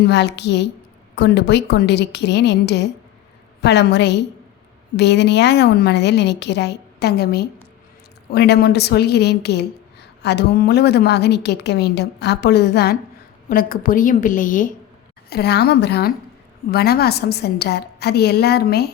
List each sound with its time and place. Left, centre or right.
0.0 s a woman's voice: left